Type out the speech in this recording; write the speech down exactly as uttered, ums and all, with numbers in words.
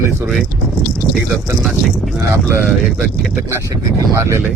सुरू आहे. एकदा तणनाशक, आपलं एकदा कीटकनाशक देखील मारलेलं आहे.